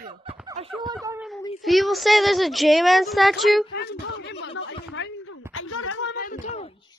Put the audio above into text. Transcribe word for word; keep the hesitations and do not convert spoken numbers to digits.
I feel like I'm in a People say there's a J-Man statue. I gotta climb up the tower.